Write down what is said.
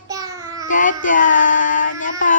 ടാറ്റാ. ഞാൻ.